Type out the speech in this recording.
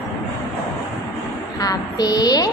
Hape.